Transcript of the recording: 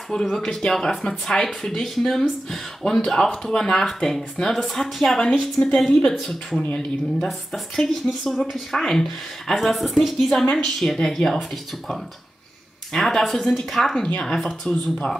Wo du wirklich dir auch erstmal Zeit für dich nimmst und auch drüber nachdenkst. Ne? Das hat hier aber nichts mit der Liebe zu tun, ihr Lieben. Das kriege ich nicht so wirklich rein. Also das ist nicht dieser Mensch hier, der hier auf dich zukommt. Ja, dafür sind die Karten hier einfach zu super.